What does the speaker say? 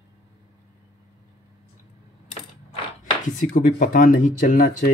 किसी को भी पता नहीं चलना चाहिए।